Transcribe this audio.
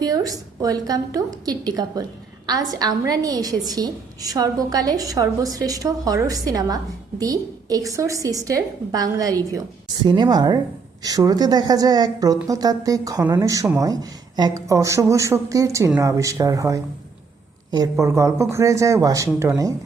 Viewers, welcome to Kitti Couple. আজ আমরা নিয়ে এসেছি সর্বকালের সর্বশ্রেষ্ঠ হরর সিনেমা দি এক্সোরসিস্টের বাংলা রিভিউ। সিনেমার শুরুতে দেখা যায় এক প্রত্নতাত্ত্বিক খননের সময় এক অশুভ শক্তির চিহ্ন আবিষ্কার হয়। এরপর গল্প ঘুরে যায় ওয়াশিংটনে।